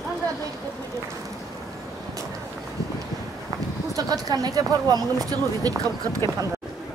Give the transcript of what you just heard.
Кушта катканай кай парва, мыгым штилуви гыт каткай панда.